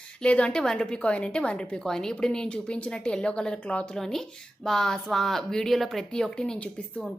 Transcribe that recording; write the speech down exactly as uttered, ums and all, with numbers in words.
లేదు అంటే one rupee coin అంటే one rupee coin. ఇప్పుడు నేను చూపించినట్టు ఎల్లో కలర్ క్లాత్లోని మా స్వా వీడియోలో ప్రతి ఒక్కటి నేను చూపిస్తూ ఉంటాను.